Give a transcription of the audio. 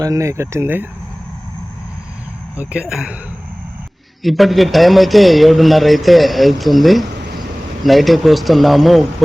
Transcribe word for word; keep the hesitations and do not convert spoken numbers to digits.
అన్నీ కట్టింది. ఓకే. ఇప్పటికి టైం అయితే ఏడున్నర అయితే అవుతుంది. నైటే కోస్తున్నాము.